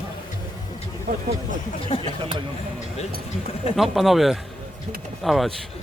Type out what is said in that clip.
No panowie, dawać.